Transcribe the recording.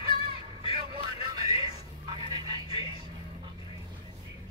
You don't want none of this. I got that night fish.